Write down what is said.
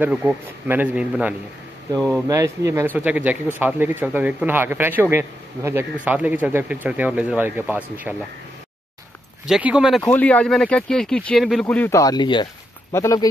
रुको, मैंने ज़मीन बनानी है। तो मैं इसलिए मैंने सोचा कि जैकी को साथ लेके चलता हूँ। एक तो नहा के फ्रेश हो गए, दूसरा जैकी को साथ लेके चलते हैं, फिर चलते हैं और लेज़र वाले के पास इंशाल्लाह। जैकी को मैंने खोली, आज मैंने क्या किया, इसकी चेन बिल्कुल ही उतार ली है, मतलब कि।